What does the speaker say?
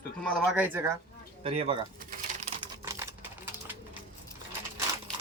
तर तुम्हाला बघायचं का? तर हे बघा.